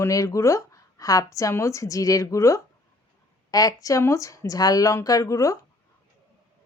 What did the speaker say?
ধনের গুঁড়ো, হাফ চামচ জিরের গুঁড়ো, 1 চামচ ঝাল লঙ্কার গুঁড়ো।